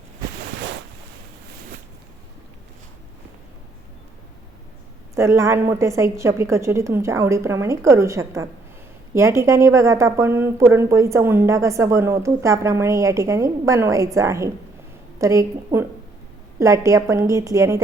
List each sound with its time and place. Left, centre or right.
5.1 s a woman's voice: centre